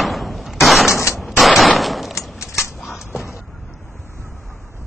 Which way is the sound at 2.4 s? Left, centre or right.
Left.